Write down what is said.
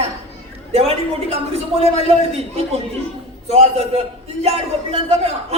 देवानी मोठी कामगिरी सोपवली माझ्यावरती. ती कोणती? 16 सहस्र 308 गोपिकांचा मेळा.